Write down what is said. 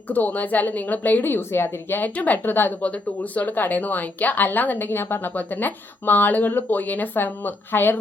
തോന്നുക വെച്ചാൽ നിങ്ങൾ ബ്ലേഡ് യൂസ് ചെയ്യാതിരിക്കുക. ഏറ്റവും ബെറ്റർ ഇതാ ഇതുപോലത്തെ ടൂൾസുകൾ കടയിൽ നിന്ന് വാങ്ങിക്കുക. അല്ലാന്നുണ്ടെങ്കിൽ ഞാൻ പറഞ്ഞ പോലെ തന്നെ മാളുകളിൽ പോയി കഴിഞ്ഞാൽ ഫെം ഹെയർ.